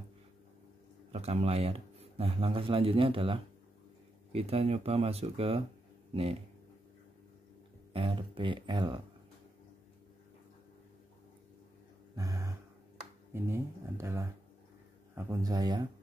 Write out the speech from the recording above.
Rekam layar. Nah, langkah selanjutnya adalah kita nyoba masuk ke nih RPL. Nah, ini adalah akun saya.